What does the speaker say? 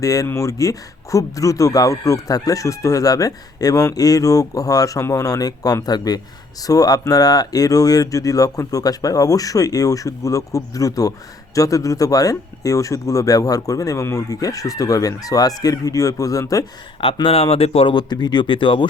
মুরগি খুব দ্রুত গাউট রোগ থাকলে সুস্থ হয়ে যাবে এবং এই রোগ হওয়ার সম্ভাবনা অনেক কম থাকবে। সো আপনারা এই রোগের যদি লক্ষণ প্রকাশ পায়, অবশ্যই এই ওষুধগুলো খুব দ্রুত, যত দ্রুত পারেন এই ওষুধগুলো ব্যবহার করবেন এবং মুরগিকে সুস্থ করবেন। সো আজকের ভিডিও এ পর্যন্তই। আপনারা আমাদের পরবর্তী ভিডিও পেতে অবশ্যই।